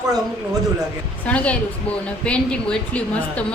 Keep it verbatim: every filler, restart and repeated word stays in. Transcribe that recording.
પડે, અમુકનું વધુ લાગે. શણગાર્યું છે બહુ ને પેન્ટિંગ એટલી મસ્ત.